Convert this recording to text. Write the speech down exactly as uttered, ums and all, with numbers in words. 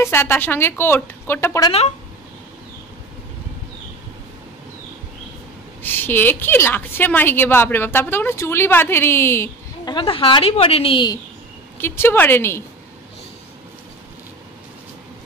আর তার সঙ্গে কোট, কোটটা পরে নাও। সে কি লাগছে মাইকে, বাপরে বাপ। তারপর তো কোনো চুলই বাঁধেনি, এখন তো হাড়ই পড়েনি, কিচ্ছু পড়েনি।